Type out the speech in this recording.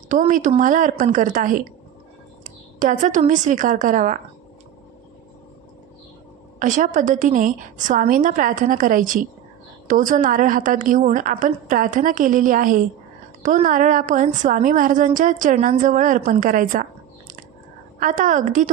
तो मी तुम्हाला अर्पण करत आहे, त्याचा तुम्ही स्वीकार करावा. अशा पद्धतीने स्वामींना प्रार्थना करायची. तो जो नारळ हातात घेऊन आपण प्रार्थना केलेली आहे तो नारळ आपण स्वामी महाराजांच्या चरणांजवळ अर्पण करायचा. आता अगदी.